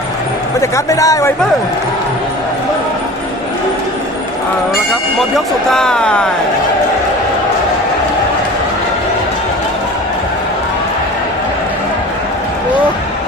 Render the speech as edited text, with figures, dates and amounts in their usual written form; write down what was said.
มันจะกัดไม่ได้ไวเบอร์ เอาละครับ หมดยกสุดท้าย โอ้